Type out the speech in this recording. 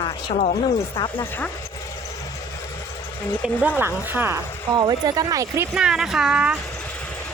ฉลอง10,000 sub นะคะ อันนี้เป็นเบื้องหลังค่ะ ก็ไว้เจอกันใหม่คลิปหน้านะคะ